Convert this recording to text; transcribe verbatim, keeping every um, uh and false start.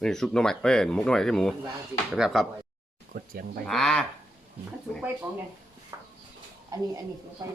นี่ซุปหน่อไม้เอ้ยหมกหน่อไม้ที่หมูแซ่บๆครับ กดเสียงไป มา มันสูงไปของเนี่ย อันนี้อันนี้สูงไป